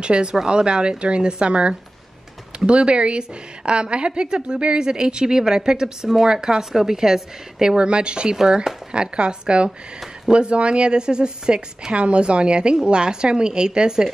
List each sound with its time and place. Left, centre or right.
0.0 s a woman's voice: right
5.4 s a woman's voice: centre
7.6 s a woman's voice: right
11.9 s a woman's voice: right